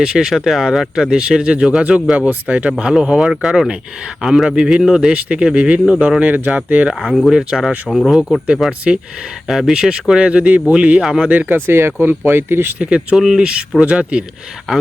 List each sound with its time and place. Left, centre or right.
0.0 s speech: centre; by 6.6 s right
6.9 s speech: centre; by 11.0 s right
11.0 s speech: centre
11.3 s speech: right
12.8 s speech: right
13.1 s speech: centre
14.7 s speech: centre